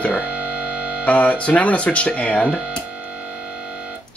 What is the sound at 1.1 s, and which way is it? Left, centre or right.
Speech, left.